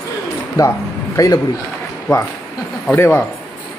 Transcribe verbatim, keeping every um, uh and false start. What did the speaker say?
இந்தா கையில் பிடி, வா அப்படியே வா.